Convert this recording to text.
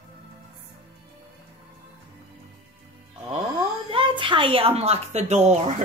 Oh, that's how you unlock the door.